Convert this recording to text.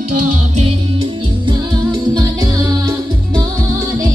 ก็เป็นหญิงธรรมดาบ่ได้